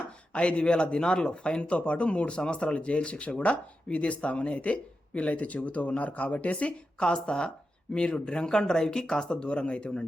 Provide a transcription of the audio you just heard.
5,000 దినార్ల ఫైన్తో పాటు 3 సంవత్సరాల జైలు శిక్ష కూడా విధిస్తామని అయితే వీళ్ళైతే చెబుతూ ఉన్నారు. కాబట్టేసి కాస్త మీరు డ్రంక్ అండ్ డ్రైవ్కి కాస్త దూరంగా అయితే ఉండండి.